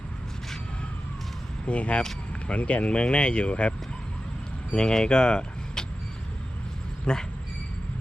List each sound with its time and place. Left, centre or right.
1.6 s speech: left
4.7 s speech: centre
7.0 s speech: centre